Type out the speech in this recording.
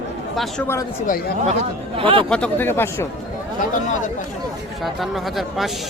500 বাড়া দিচ্ছি ভাই। কত কত থেকে 500? 57,500। 57,500।